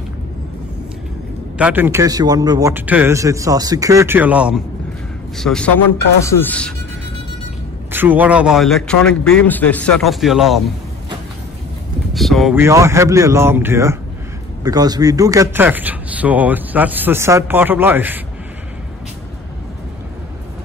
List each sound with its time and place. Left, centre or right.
1.6 s a man's voice: centre
7.9 s a man's voice: centre
12.1 s a man's voice: centre